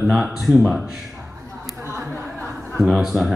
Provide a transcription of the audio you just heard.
Not too much. No, it's not happening.